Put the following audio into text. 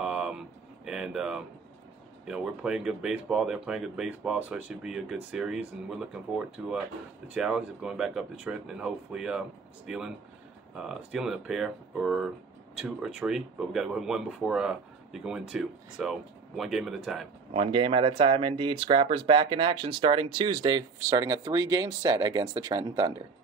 And you know, we're playing good baseball. They're playing good baseball, so it should be a good series. And we're looking forward to the challenge of going back up to Trenton and hopefully stealing a pair or two or three. But we got to win one before you can win two. So one game at a time. One game at a time, indeed. Scrappers back in action starting Tuesday, starting a 3-game set against the Trenton Thunder.